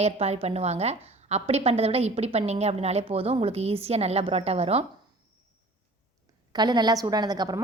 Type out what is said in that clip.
மாதிரி பண்ணுவாங்க. அப்படி பண்ணுறதை விட இப்படி பண்ணீங்க அப்படின்னாலே போதும், உங்களுக்கு ஈஸியாக நல்லா பரோட்டா வரும். கல் நல்லா சூடானதுக்கப்புறமா.